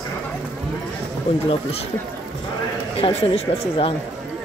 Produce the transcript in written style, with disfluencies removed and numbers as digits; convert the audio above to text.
Unglaublich. Kannst du nicht mehr zu sagen.